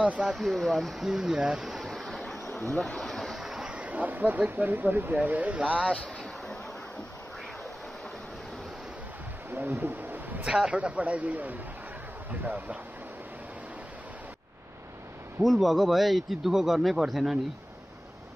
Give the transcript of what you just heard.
साथी हो अन्तिम यार। ल अब चाहिँ करिब करिब भ्यायो है लास्ट। चारवटा पठाइदियो केटाहरूलाई। पुल भएको भए यति दुःख गर्नै पर्थेन नि।